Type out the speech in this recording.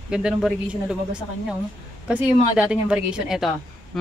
Ganda ng variegation na lumabas sa kanya, oh. Kasi yung mga dati niyang variegation, eto.